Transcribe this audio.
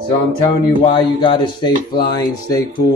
So I'm telling you why you gotta stay fly and stay cool.